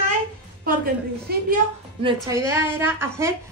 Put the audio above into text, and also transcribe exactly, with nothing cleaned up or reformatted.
Porque en principio nuestra idea era hacer